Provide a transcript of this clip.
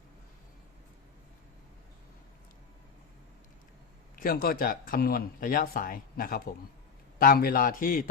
เครื่องก็จะคำนวณระยะสายนะครับผม ตามเวลาที่